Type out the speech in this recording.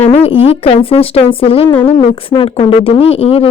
ನಾನು ಈ ಕನ್ಸಿಸ್ಟೆನ್ಸಿಲಿ ನಾನು ಮಿಕ್ಸ್ ಮಾಡ್ಕೊಂಡಿದ್ದೀನಿ. ಈ.